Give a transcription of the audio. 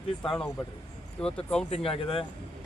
ತಗೊಂಡು ಹೋಗ್ಬೇಡ್ರಿ. ಇವತ್ತು ಕೌಂಟಿಂಗ್ ಆಗಿದೆ.